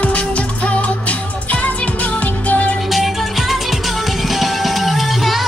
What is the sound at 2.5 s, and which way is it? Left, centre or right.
Music, left.